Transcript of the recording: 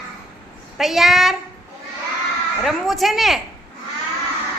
તૈયાર? રમવું છે ને?